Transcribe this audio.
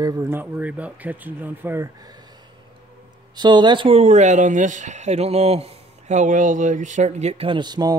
Not worry about catching it on fire. So that's where we're at on this. I don't know how well they're starting to get kind of small.